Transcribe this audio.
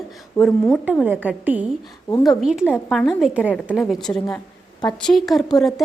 ஒரு மூட்டை கட்டி உங்கள் வீட்டில் பணம் வைக்கிற இடத்துல வச்சுருங்க. பச்சை கற்பூரத்தை.